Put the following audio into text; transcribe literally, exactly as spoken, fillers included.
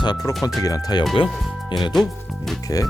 프로컨택이란 타이어고요. 얘네도 이렇게.